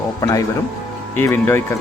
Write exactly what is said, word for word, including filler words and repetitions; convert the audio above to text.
ഓപ്പണായി വരും. ഈ വിൻഡോയ്ക്ക്.